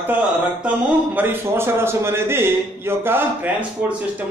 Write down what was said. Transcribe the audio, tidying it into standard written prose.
రక్తము మరియు శోషరసం అనేది ఈ యొక్క ట్రాన్స్పోర్ట్ సిస్టమ్.